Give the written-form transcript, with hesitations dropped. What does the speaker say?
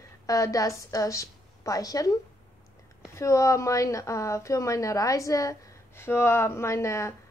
Das speichern für meine Reise, für meine.